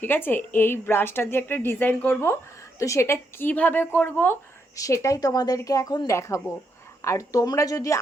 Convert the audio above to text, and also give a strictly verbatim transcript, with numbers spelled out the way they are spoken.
ঠিক আছে? এই ব্রাশটা দিয়ে একটা ডিজাইন করব, তো সেটা কিভাবে করব সেটাই তোমাদেরকে এখন দেখাবো। আর তোমরা যদি